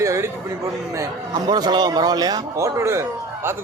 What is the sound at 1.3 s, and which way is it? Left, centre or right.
A man's voice, right.